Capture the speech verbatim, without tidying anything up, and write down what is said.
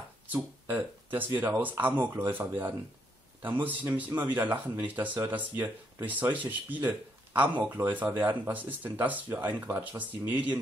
zu, äh, dass wir daraus Amokläufer werden. Da muss ich nämlich immer wieder lachen, wenn ich das höre, dass wir durch solche Spiele Amokläufer werden. Was ist denn das für ein Quatsch, was die Medien